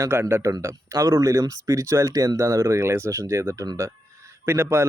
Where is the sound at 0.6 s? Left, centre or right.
Right.